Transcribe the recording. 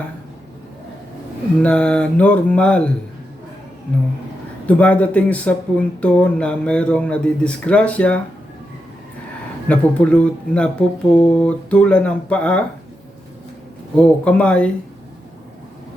Na normal, no? Dumadating sa punto na mayroong nadidisgrasya, napuputulan ng paa o kamay.